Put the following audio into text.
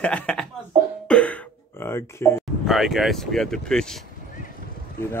Okay. All right, guys, we at the pitch. You know.